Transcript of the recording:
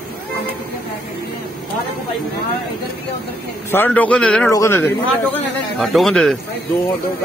सारे टोकन दे देना, टोकन दे दे। हाँ, टोकन दे दे।